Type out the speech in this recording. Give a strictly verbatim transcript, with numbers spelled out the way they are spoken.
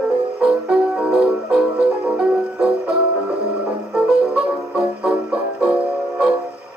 (no speech)